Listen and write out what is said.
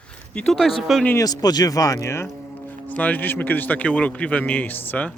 I tutaj zupełnie niespodziewanie znaleźliśmy kiedyś takie urokliwe miejsce.